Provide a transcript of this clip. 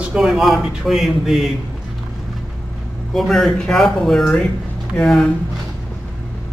Going on between the glomerular capillary and